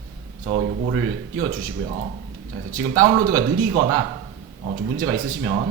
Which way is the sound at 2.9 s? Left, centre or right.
Right.